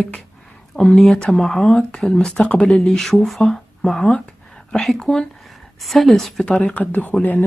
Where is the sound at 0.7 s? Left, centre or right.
Centre.